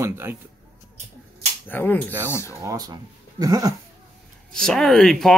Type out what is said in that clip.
That one's awesome. Sorry, Paul.